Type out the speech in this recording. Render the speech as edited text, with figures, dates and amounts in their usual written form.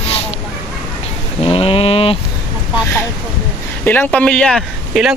Araw lang. Nagtatae po yun. Ilang pamilya? Ilang